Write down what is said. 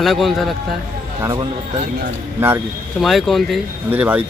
थाना कौन सा लगता है? थाना कौन सा लगता है? नारगी। तुम्हारी कौन थी? मेरे भाई।